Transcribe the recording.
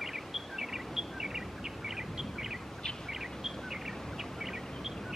(no speech)